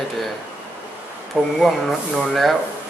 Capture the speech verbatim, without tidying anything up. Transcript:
แก่ พงง่วงนอนแล้ว